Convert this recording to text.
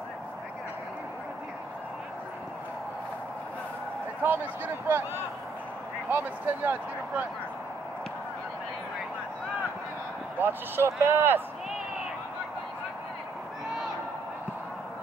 Hey, Thomas, get in front. Thomas, 10 yards, get in front. Watch the short pass.